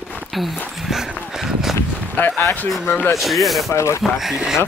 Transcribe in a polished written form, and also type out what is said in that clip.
I actually remember that tree, and if I look back deep enough,